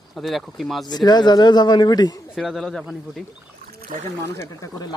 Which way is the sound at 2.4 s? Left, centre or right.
Centre.